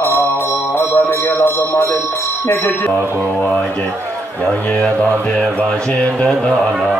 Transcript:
འོད་དཔག་མེད་ཀྱི་ལྷ་ཚོགས་མ་ལུས་གནས་དེ་ཅི། བསྐུལ་བ་གྱིས། མྱ་ངན་དང་ལྡན་གང་ཞིག་དོན་དག་ལ།